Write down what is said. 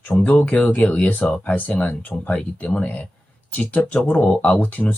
종교개혁에 의해서 발생한 종파이기 때문에 직접적으로 아우구스티누스.